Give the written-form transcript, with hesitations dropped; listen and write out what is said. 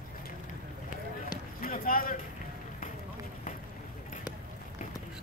See you, Tyler.